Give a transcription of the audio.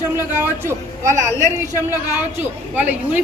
విషయంలో కావచ్చు, వాళ్ళ అల్లరి విషయంలో కావచ్చు, వాళ్ళ.